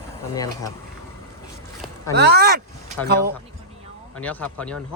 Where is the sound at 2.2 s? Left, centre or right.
Right.